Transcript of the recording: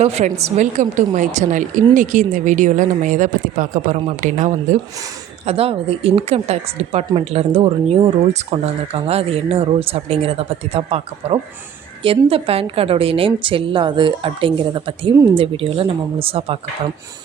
Hello friends, welcome to my channel. இன்றைக்கி இந்த வீடியோவில் நம்ம எதை பற்றி பார்க்க போகிறோம் அப்படின்னா அதாவது இன்கம் டேக்ஸ் டிபார்ட்மெண்ட்லேருந்து ஒரு நியூ ரூல்ஸ் கொண்டு வந்திருக்காங்க. அது என்ன ரூல்ஸ் அப்படிங்கிறத பற்றி தான் பார்க்க போகிறோம். எந்த பேன் கார்டோடைய நேம் செல்லாது அப்படிங்கிறத பற்றியும் இந்த வீடியோவில் நம்ம முழுசாக பார்க்க போகிறோம்.